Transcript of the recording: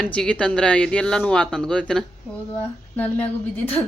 ಜಿಗಿತಂದ್ರ ಎದೆಲ್ಲ ನೋವು ಆತಂದ್ ಗೊತ್ತೇನ? ಹೌದ್ವಾ, ನನ್ನ ಮ್ಯಾಗು ಬಿದ್ದಿತ್ತು.